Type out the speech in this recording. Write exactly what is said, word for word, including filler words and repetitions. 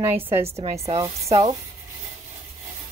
And I says to myself, self,